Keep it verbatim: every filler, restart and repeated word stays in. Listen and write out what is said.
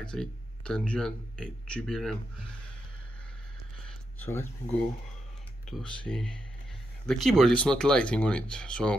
three ten gen, eight G B RAM. So let me go to see. The keyboard is not lighting on it, so.